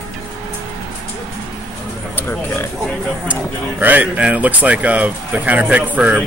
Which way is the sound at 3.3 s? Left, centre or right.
Right.